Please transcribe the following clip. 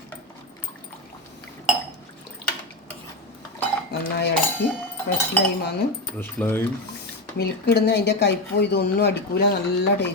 നന്നായി ഇളക്കി. Fresh ലൈമാണ്. Fresh lime. Milk ഇടുന്ന അതിന്റെ കയ്പോ ഇതൊന്നും അടിക്കൂല, നല്ല ടേസ്റ്റ്.